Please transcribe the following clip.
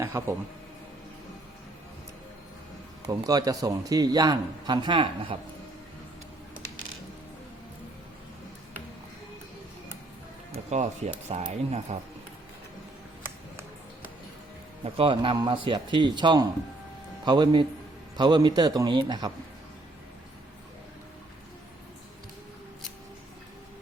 นะครับผมก็จะส่งที่ย่าน1,500นะครับ แล้วก็เสียบสายนะครับ แล้วก็นำมาเสียบที่ช่อง power meter ตรงนี้นะครับ